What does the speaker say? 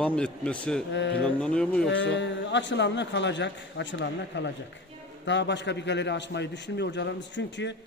Devam etmesi planlanıyor mu yoksa? Açılanla kalacak, açılanla kalacak. Daha başka bir galeri açmayı düşünmüyor hocalarımız çünkü.